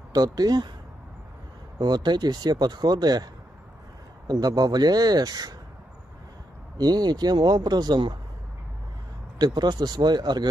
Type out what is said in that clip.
То ты вот эти все подходы добавляешь, и тем образом ты просто свой